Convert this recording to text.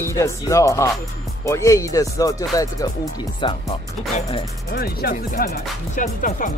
余的时候哈，我业余的时候就在这个屋顶上哈。那你下次看啊，你下次再上。